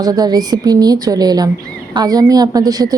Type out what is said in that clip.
মজাদার রেসিপি নিয়ে চলে এলাম। আজ আমি আপনাদের সাথে